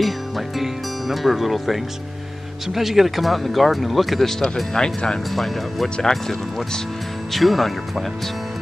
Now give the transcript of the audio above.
Might be a number of little things. Sometimes you got to come out in the garden and look at this stuff at nighttime to find out what's active and what's chewing on your plants.